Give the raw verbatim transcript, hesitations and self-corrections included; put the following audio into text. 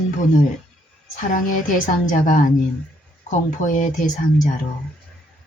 분을 사랑의 대상자가 아닌 공포의 대상자로.